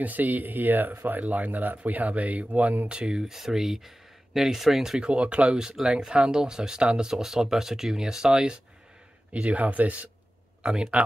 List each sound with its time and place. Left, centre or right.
0.0 s speech: right
2.9 s speech: right
3.3 s speech: centre
5.0 s speech: right
5.6 s speech: centre
9.3 s speech: right
10.6 s speech: right